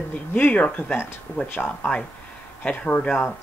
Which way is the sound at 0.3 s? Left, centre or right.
Left.